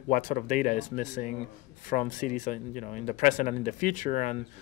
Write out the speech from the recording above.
What sort of data is missing from cities, in the present and in the future, and